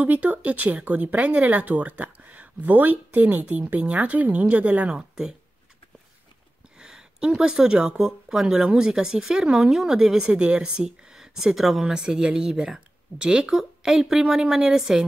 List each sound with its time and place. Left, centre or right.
0.0 s speech: right
4.8 s speech: centre
6.8 s speech: centre
11.9 s speech: centre